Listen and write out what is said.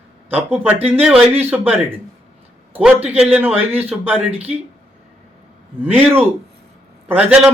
తప్పు పట్టిందే వైవి సుబ్బారెడ్డిని. కోర్టుకు వెళ్ళిన వైవి సుబ్బారెడ్డికి మీరు ప్రజల